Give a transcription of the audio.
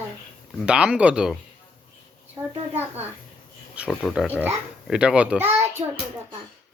দাম কত? ছোট টাকা। ছোট টাকা। এটা কত? ছোট টাকা।